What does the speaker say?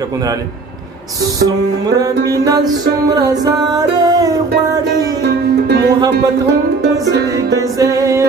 ټکونه راغلي. څومره مینه څومره زارۍ غواړي، محبت هم په زړګي ځای.